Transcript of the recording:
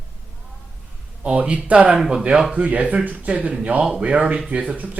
있다라는 건데요. 그 예술 축제들은요, where이 뒤에서 축제.